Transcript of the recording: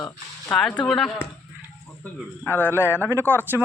താഴത്ത് വീണ. അതല്ലേ, എന്നാ പിന്നെ കുറച്ച്.